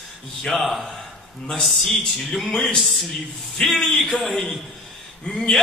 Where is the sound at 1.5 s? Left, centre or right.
Centre.